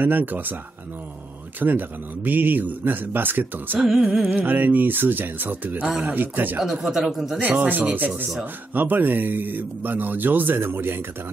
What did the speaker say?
れなんかはさ、去年だからの B リーグ、ね、バスケットのさ、あれにスーちゃんに誘ってくれたから行ったじゃん。孝太郎くんとね、3人で行ったやつでしょ。やっぱりね、上手だよね、盛り上げ方が。